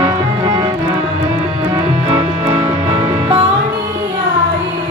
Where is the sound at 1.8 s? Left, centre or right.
Centre.